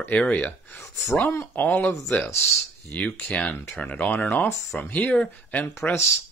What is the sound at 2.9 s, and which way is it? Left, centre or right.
Speech, left.